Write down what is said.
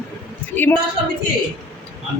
Imo.